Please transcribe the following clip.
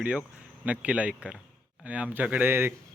Video नक्की like करा. आणि आमच्याकडे.